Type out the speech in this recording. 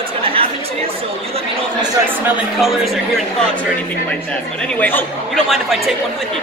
What's gonna happen to you, so you let me know if you start smelling colors or hearing thoughts or anything like that. But anyway, oh, you don't mind if I take one with you,